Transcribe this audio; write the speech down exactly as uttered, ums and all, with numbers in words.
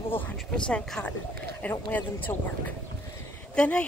one hundred percent cotton. I don't wear them to work. Then I